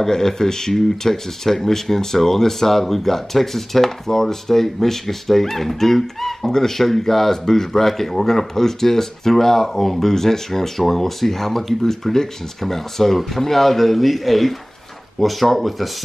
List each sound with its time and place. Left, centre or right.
0.0 s speech: centre